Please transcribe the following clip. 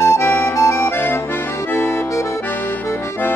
(no speech)